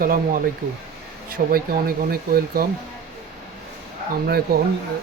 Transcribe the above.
আসসালামু আলাইকুম, সবাইকে অনেক অনেক welcome. আমরা এখন